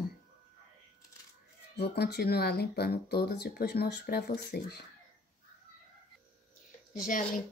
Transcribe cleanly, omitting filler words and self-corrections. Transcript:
Vou continuar limpando todas, depois mostro pra vocês. Já limpei.